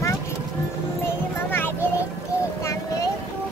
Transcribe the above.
मेरी मम्मा भी रहती है। मेरे को।